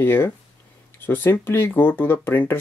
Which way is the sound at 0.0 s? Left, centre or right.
Left.